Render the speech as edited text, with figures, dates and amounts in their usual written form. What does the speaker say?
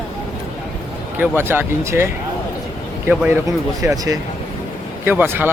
কেউ বা চা কিনছে, কেউ বা এরকমই বসে আছে, কেউ বা সালা।